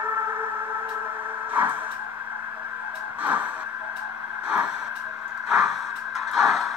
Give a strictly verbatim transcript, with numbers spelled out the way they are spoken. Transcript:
(no speech)